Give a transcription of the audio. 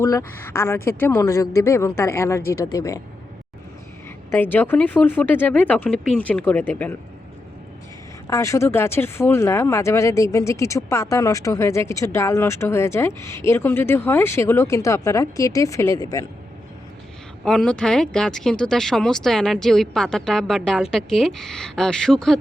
ফুল আনার ক্ষেত্রে মনোযোগ দেবে এবং তার এনার্জিটা দেবে। তাই যখনই ফুল ফুটে যাবে তখনই পিঞ্চিং করে দেবেন। আর শুধু গাছের ফুল না, মাঝে মাঝে দেখবেন যে কিছু পাতা নষ্ট হয়ে যায়, কিছু ডাল নষ্ট হয়ে যায়। এরকম যদি হয় সেগুলোও কিন্তু আপনারা কেটে ফেলে দেবেন। অন্যথায় গাছ কিন্তু তার সমস্ত এনার্জি ওই পাতাটা বা ডালটাকে শুকাতে।